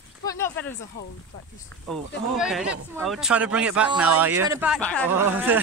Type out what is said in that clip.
But not better as a whole, but just... Oh, okay. Oh, trying to bring it back now, are you? Trying to backpedal. Oh.